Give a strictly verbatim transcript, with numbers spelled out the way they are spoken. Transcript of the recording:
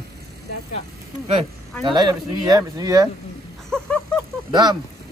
Dah, Kak. Okey. Yang lain ambil sendiri eh, ambil sendiri eh. Dam.